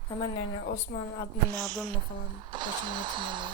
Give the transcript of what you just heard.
Hemen yani Osman admin adımla falan başımın içinde.